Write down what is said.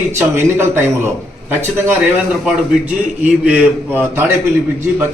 ఇచ్చాము ఎన్నికల టైంలో. ఖచ్చితంగా రేవేంద్రపాడు బ్రిడ్జి, ఈ తాడేపల్లి బ్రిడ్జి,